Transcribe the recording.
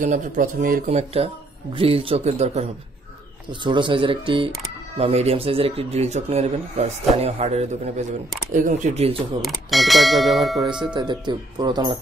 জন্য আপনার প্রথমে এরকম একটা ড্রিল চকের দরকার হবে। তো ছোটো সাইজের একটি বা মিডিয়াম সাইজের একটি ড্রিল চক নিয়ে নেবেন, আপনার স্থানীয় হার্ডওয়্যারের দোকানে পেয়ে যাবেন। এরকম একটি ড্রিল চক হবে। তো আমাকে কয়েকবার ব্যবহার করেছে, তাই দেখতে পুরাতন।